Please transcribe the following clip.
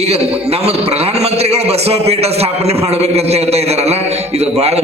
ಈಗ ನಮ್ಮ ಪ್ರಧಾನಮಂತ್ರಿಗಳು ಬಸವ ಪೀಠ ಸ್ಥಾಪನೆ ಮಾಡ್ಬೇಕಂತ ಹೇಳ್ತಾ ಇದಾರಲ್ಲ, ಇದು ಬಹಳ.